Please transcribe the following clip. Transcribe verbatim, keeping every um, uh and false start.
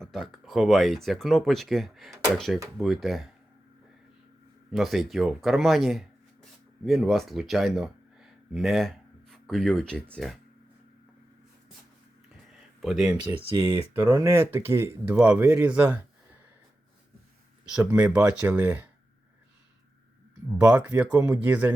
Отак ховаються кнопочки, так що, як будете носити його в кармані, він у вас случайно не включиться. Подивимося з цієї сторони, такі два виріза, щоб ми бачили бак, в якому дізель.